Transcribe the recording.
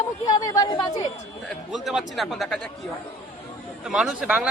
কি হবে এবারে বাজেট? বলতে পারছি না, এখন দেখা যাক কি হয়। মানুষ বাংলা।